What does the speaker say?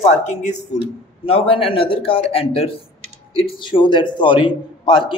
Parking is full. Now when another car enters, it shows that sorry, parking.